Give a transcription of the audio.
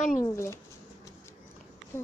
En inglés.